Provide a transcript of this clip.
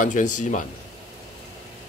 完全吸满了。